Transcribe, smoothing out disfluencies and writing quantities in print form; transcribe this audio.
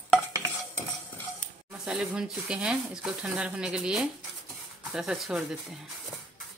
मसाले भून चुके हैं, इसको ठंडा होने के लिए थोड़ा सा छोड़ देते हैं।